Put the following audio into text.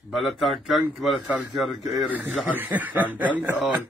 بلا تانكنك بلا تانكرك ايرك زحل تانكنك قال.